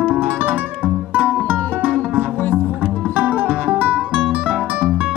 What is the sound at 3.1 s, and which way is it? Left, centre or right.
Music, right.